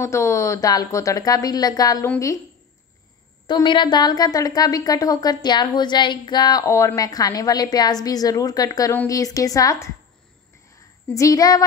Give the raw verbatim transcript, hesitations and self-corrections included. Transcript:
तो दाल को तड़का भी लगा लूँगी। तो मेरा दाल का तड़का भी कट होकर तैयार हो जाएगा और मैं खाने वाले प्याज भी ज़रूर कट करूँगी इसके साथ। जीरा।